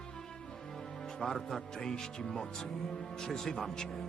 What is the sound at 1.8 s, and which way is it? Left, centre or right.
Speech, centre.